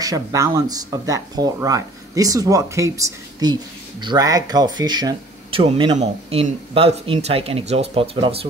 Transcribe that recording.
Balance of that port right. This is what keeps the drag coefficient to a minimal in both intake and exhaust ports, but obviously.